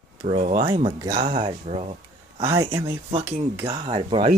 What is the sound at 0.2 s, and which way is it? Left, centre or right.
Speech, right.